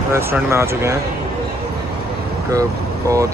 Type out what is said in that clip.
Restaurant में आ चुके हैं। एक बहुत।